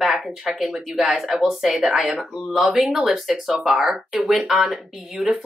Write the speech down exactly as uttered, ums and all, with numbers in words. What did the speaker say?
Back and check in with you guys. I will say that I am loving the lipstick so far. It went on beautifully.